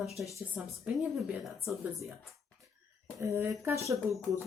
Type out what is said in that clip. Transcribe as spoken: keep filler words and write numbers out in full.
Na szczęście sam sobie nie wybiera, co by zjadł. Kaszę bulgur.